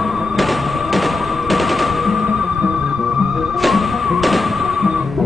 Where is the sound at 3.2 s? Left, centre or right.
Centre.